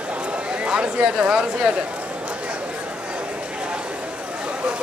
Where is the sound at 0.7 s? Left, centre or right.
Right.